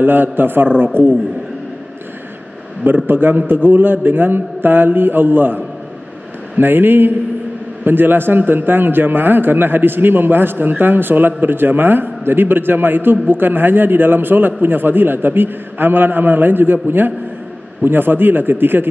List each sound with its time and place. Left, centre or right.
0.0 s a man's voice: right
3.1 s a man's voice: right
6.6 s a man's voice: right